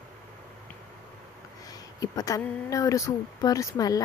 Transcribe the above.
ഇപ്പം തന്നെ ഒരു സൂപ്പർ സ്മെല്ലാണ്.